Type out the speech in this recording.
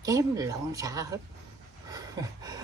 Chém loạn xạ hết.